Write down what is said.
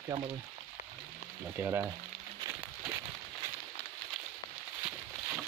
Kéo rồi. Mà kéo ra.